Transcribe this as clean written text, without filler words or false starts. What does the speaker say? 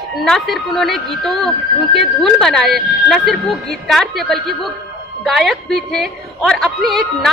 न सिर्फ उन्होंने गीतों के धुन बनाए, न सिर्फ वो गीतकार थे बल्कि वो गायक भी थे और अपनी एक।